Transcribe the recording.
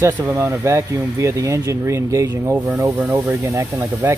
Excessive amount of vacuum via the engine re-engaging over and over and over again, acting like a vacuum.